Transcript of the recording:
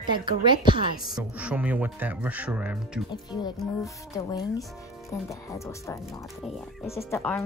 The Grippaz. So show me what that Reshiram do. If you like move the wings, then the head will start nodding. But yeah, it's just the arm.